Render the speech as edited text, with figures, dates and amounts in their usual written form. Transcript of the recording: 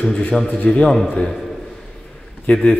89, kiedy